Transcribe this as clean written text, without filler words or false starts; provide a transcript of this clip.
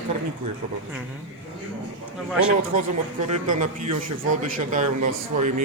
Karmniku je hodować. No właśnie, One odchodzą od koryta, napiją się wody, siadają na swoje